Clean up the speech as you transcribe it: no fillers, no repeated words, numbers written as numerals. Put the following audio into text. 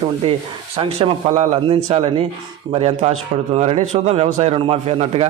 సంక్షేమ ఫలాలు అందించాలని మరి ఎంతో ఆశపడుతున్నారని చూద్దాం. వ్యవసాయ రుణమాఫీ అన్నట్టుగా.